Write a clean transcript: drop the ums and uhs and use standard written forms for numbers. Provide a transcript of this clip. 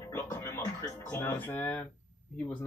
Block, I'm in my crib You know what I'm saying? He was.